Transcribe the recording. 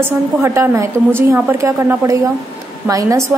1 को हटाना है तो मुझे यहाँ पर क्या करना पड़ेगा, -1।